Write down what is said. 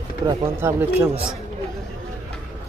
Propan tabletkamiz.